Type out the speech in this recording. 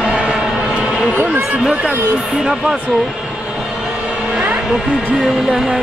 دوكا نستناو تاع بوركينا فاسو، دوك يجي ولا هنا.